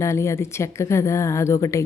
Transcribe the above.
అది చెక్క కదా, అదొక.